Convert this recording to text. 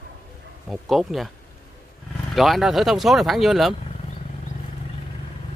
Một cốt nha. Rồi anh ra thử thông số này khoảng nhiêu anh Lượm?